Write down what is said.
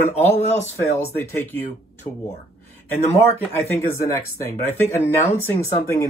When all else fails, they take you to war. And the market, I think, is the next thing. But I think announcing something in